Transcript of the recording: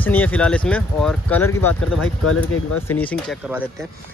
नहीं है फिलहाल इसमें। और कलर की बात करते हैं भाई, कलर की एक बार फिनिशिंग चेक करवा देते हैं।